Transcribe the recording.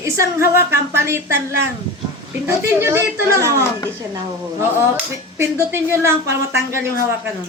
Isang hawakan, palitan lang. Pindutin nyo dito lang, oh. Hindi siya nahuhulog. Oo, pindutin nyo lang para matanggal yung hawakan. Oh.